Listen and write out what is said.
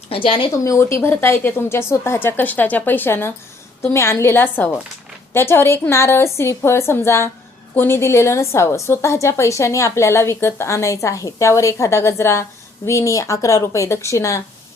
ज्याने तुम्ही ओटी भरताय ते तुमच्या स्वतःच्या कष्टाच्या पैशानं तुम्ही आणलेलं असावं. त्याच्यावर एक नारळ, श्रीफळ समजा कोणी दिलेलं नसावं. स्वतःच्या पैशाने आपल्याला विकत आणायचं आहे. त्यावर एखादा गजरा, विणी, 11 रुपये दक्षिणा.